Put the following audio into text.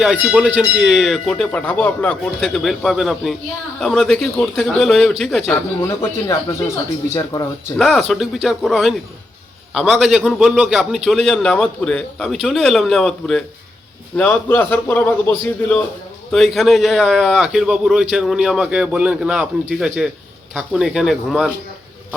আইসি বলেছেন কি কোর্টে পাঠাবো, আপনার কোর্ট থেকে বেল পাবেন আপনি। আমরা দেখি কোর্ট থেকে বেল হয়ে ঠিক আছে। আপনি মনে করছেন যে আপনার সঙ্গে সঠিক বিচার করা হচ্ছে? না, সঠিক বিচার করা হয়নি তো। আমাকে যখন বললো কি আপনি চলে যান নিয়ামতপুরে, তো আমি চলে এলাম নিয়ামতপুরে। নিয়ামতপুরে আসার পর আমাকে বসিয়ে দিল। তো এইখানে যে আখিলবাবু রয়েছেন, উনি আমাকে বললেন কি না, আপনি ঠিক আছে থাকুন এখানে ঘুমান।